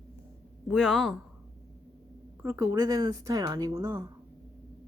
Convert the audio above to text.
뭐야. 그렇게 오래되는 스타일 아니구나.